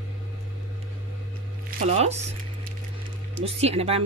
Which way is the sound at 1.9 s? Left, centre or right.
Right.